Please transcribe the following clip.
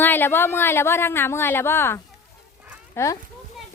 มื่อยแล้วบ่เมื่อยแล้วบ่ทางหน้าเมื่อยแล้วบ่ เออ